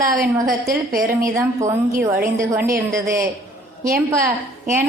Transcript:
முகத்தில் பெருமிதம் பொங்கி வழிந்து கொண்டிருந்தது. ஏம்பா, என்